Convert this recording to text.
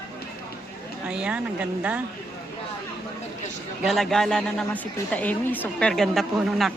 Ayan, ang ganda. Gala-gala na naman si Tita Emmy. Super ganda po nung.